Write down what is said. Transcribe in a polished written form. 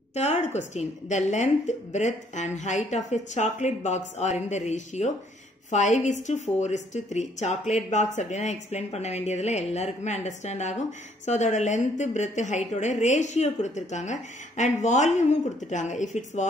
Third question, the length, breadth and height of a chocolate box are in the ratio 5:4:3. Chocolate box அப்படின்னா explain பண்ண வேண்டியதில் எல்லாருக்குமே understand ஆகும். So அதோட length, breadth, ஹைட்டோட ratio கொடுத்துருக்காங்க and வால்யூமும் கொடுத்துட்டாங்க. If it's